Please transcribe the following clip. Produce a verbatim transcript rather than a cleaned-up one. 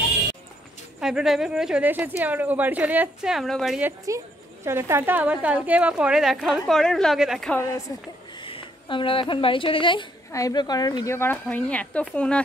Eyebrow টাইব্রো করে চলে এসেছি, আবার ও বাড়ি চলে যাচ্ছে, আমরাও বাড়ি যাচ্ছি। চলো টাটা, আবার কালকে বা পরে দেখা হবে, পরের ব্লগে দেখা হবে ওর সাথে। আমরা এখন বাড়ি চলে যাই। আইব্রো করার ভিডিও করা হয়নি, এত ফোন।